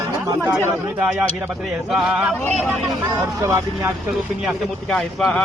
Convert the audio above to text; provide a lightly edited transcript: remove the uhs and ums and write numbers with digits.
సునీతాయ వీరభద్రే స్వాహ. వృక్షవాపిన్యా విశ్వరూపిణ్యా అష్టమూర్తికాయ స్వాహ.